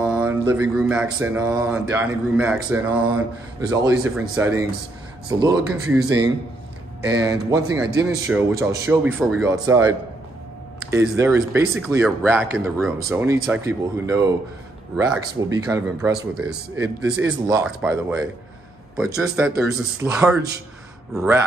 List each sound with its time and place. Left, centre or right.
0.0 s mantra: centre
0.5 s speech: centre
4.4 s a man's voice: centre